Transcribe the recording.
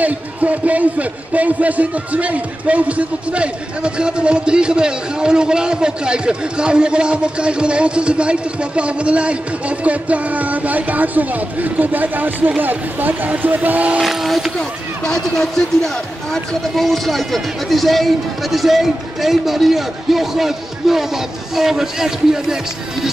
Voor boven. Boven zit op 2. Boven zit op 2. En wat gaat er dan op 3 gebeuren? Gaan we nog een aanval krijgen? Gaan we nog een aanval krijgen van de 156 van Paul van der Leij? Of komt daar Mike Aarts nog aan? Komt Mike Aarts nog aan? Mike Aarts aan de buitenkant. Buitenkant zit hij daar. Aarts gaat naar voren schuiven. Het is 1. Het is 1. Eén man hier. Jochem Mulman. Orange XBMX. Die de